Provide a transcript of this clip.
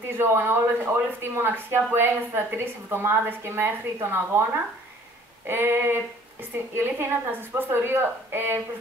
Τη ζώνη, όλη αυτή η μοναξιά που ένιωθα 3 εβδομάδες και μέχρι τον αγώνα. Η αλήθεια είναι να σας πω, στο Ρίο.